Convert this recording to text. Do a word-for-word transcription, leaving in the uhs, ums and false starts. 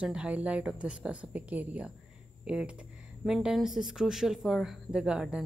Highlight of the specific area. Eighth, maintenance is crucial for the garden.